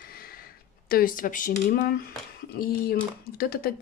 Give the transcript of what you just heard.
То есть вообще мимо. И вот этот